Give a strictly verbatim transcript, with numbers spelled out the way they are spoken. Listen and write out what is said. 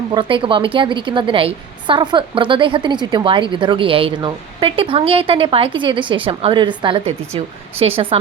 പുറത്തേക്ക് വമിക്കാതിരിക്കുന്നതിനായി സർഫ് മൃതദേഹത്തിന് ചുറ്റും വാരി വിതറുകയായിരുന്നു. പെട്ടി ഭംഗിയായി തന്നെ പാക്ക് ചെയ്ത ശേഷം അവരൊരു സ്ഥലത്തെത്തിച്ചു. ശേഷം.